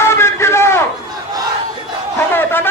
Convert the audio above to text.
ইনকিলাব। ক্ষমতা।